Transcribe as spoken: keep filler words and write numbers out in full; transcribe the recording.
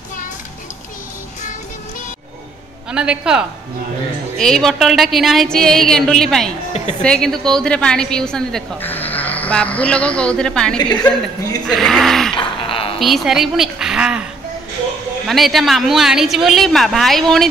ଅନା ଦେଖ, ଏଇ ବଟଲଟା କିଣା ହେଇଛି ଏଇ ଗେଣ୍ଡୁଲି ପାଇଁ। ସେ କିନ୍ତୁ କୋଉଥିରେ ପାଣି ପିଉଛନ୍ତି ଦେଖ। ବାବୁ ଲୋକ କୋଉଥିରେ ପାଣି ପିଉଛନ୍ତି ଦେଖ। ପିଇ ସାରିକି ପୁଣି ଆ, ମାନେ ଏଇଟା ମାମୁଁ ଆଣିଛି ବୋଲି ଭାଇ ଭଉଣୀ।